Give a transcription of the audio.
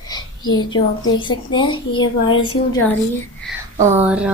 ये जो आप देख सकते हैं ये वायर्स यूँ जा रही है और।